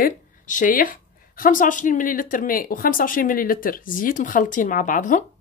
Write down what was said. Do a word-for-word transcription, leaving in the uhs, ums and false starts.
شايح، خمسة وعشرين مليلتر ماء وخمسة وعشرين مليلتر زيت مخلطين مع بعضهم.